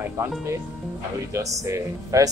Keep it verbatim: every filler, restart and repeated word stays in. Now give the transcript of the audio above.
My country, I will just say first.